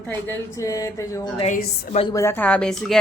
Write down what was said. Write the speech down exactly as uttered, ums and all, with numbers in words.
થઈ ગયું છે. તો જો ગાઈસ, બાજુ બધા ખાવા બેસી ગયા.